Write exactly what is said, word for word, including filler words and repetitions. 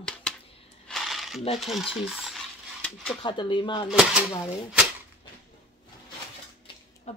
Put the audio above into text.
Mac and cheese တခါတလေမှလုပ်ပေးပါတယ်။